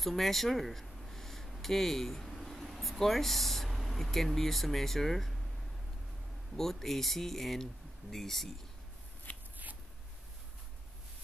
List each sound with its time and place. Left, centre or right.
0.0 s speech: centre
6.5 s speech: centre
9.3 s a sound: left